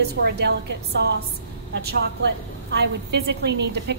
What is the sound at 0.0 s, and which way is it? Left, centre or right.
Speech, right.